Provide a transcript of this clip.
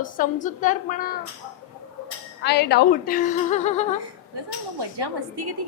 समजूतदारपणा, I doubt. जसं मग मजा मस्ती किती.